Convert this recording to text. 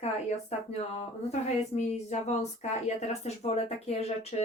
I ostatnio, no trochę jest mi za wąska i ja teraz też wolę takie rzeczy.